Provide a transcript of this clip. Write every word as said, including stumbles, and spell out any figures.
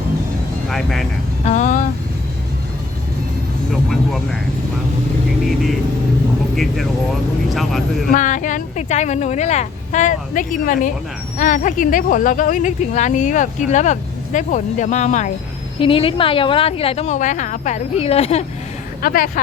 LINE MAN อ่ะ อ๋อ หลกมันบวมแหละมาผมกินนี่ดีผมกินเสร็จโอ้โหพรุ่งนี้เช้ามาซื้อเลย มาฉะนั้นติดใจเหมือนหนูนี่แหละ ถ้าได้กินวันนี้ ผลอ่ะ อ่าถ้ากินได้ผลเราก็เอ้ยนึกถึงร้านนี้แบบกินแล้วแบบได้ผลเดี๋ยวมาใหม่ ทีนี้ลิศมาเยาวราชทีไรต้องมาแวะหาอาแปะทุกทีเลย อาแปะขา